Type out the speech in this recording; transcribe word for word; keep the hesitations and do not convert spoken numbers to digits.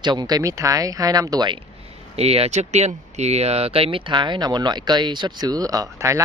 Trồng cây mít Thái hai năm tuổi. Thì trước tiên thì cây mít Thái là một loại cây xuất xứ ở Thái Lan.